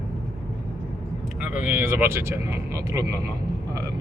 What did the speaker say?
No pewnie nie zobaczycie, no trudno, no. Ale